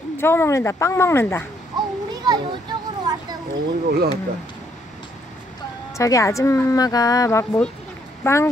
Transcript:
저거 먹는다. 빵 먹는다. 우리가 이쪽으로 왔다. 우리가 올라왔다. 저기 아줌마가 막 뭐, 빵.